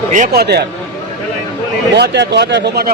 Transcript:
71, 72, 73, 74.